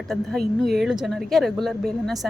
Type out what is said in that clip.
ಇನ್ನೂ 7 ಜನರಿಗೆ ರೆಗ್ಯುಲರ್ ಬೇಲನ್ನು.